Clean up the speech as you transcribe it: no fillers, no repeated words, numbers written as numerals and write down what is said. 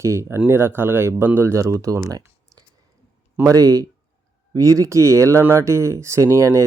అన్ని రకాలుగా ఇబ్బందులు జరుగుతూ ఉన్నాయి. మరి వీరికి ఏళ్ళనాటి శని అనేది.